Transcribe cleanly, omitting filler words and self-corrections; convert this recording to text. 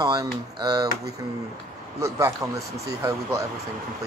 Time we can look back on this and see how we got everything complete.